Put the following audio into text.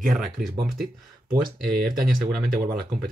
Guerra Chris Bumstead, pues este año seguramente vuelva a las competiciones.